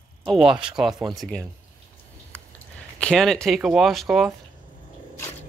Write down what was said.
A washcloth once again. Can it take a washcloth?